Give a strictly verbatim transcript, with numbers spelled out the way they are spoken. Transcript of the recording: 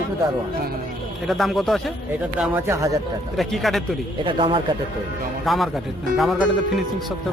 দারোয়ান। এটার দাম কত আছে? এটার দাম আছে হাজার টাকা। এটা কি কাঠের তৈরি? এটা গামার কাঠের তৈরি। গামার কাঠের। গামার কাঠের তো ফিনিশিং সব।